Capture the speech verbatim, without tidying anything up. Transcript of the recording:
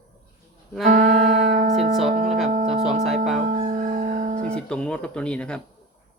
ลาเส้นสองนะครับสองสายเปล่า ซึ่งสิตรงโน้ตกับตัวนี้นะครับ